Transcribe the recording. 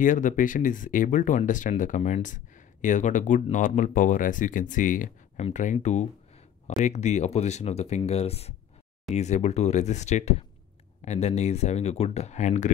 Here the patient is able to understand the commands. He has got a good normal power. As you can see, I'm trying to break the opposition of the fingers. He is able to resist it, and then he is having a good hand grip.